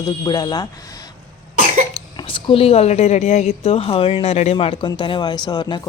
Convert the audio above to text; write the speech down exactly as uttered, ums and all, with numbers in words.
ಬಿಡಲ್ಲ. ಸ್ಕೂಲಿಗೆ ಆಲ್ರೆಡಿ ರೆಡಿಯಾಗಿತ್ತು. ಅವಳನ್ನ ರೆಡಿ ಮಾಡ್ಕೊತಾನೆ ವಾಯ್ಸ್ ಓವರ್ನ.